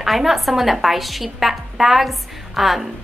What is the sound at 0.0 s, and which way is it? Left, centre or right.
A woman's voice, centre.